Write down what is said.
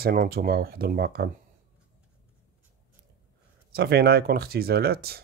Sinon نتوما وحدوا المقام. صافي، هنا يكون اختزالات.